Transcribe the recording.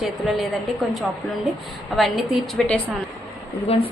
చేతిలో లేదండి, కొంచెం అప్పులుండి అవన్నీ తీర్చిపెట్టేసాను. ఇదిగోండి.